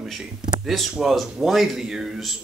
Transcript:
Machine. This was widely used.